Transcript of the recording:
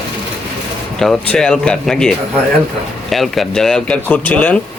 এটা হচ্ছে অ্যালকাট নাকি? হ্যাঁ, এলকাট। অ্যালকাট, যারা অ্যালকাট খুঁজছিলেন।